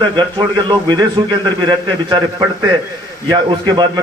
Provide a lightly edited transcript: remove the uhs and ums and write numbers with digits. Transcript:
घर छोड़ के लोग विदेशों के अंदर भी रहते हैं, बेचारे पढ़ते हैं, या उसके बाद में।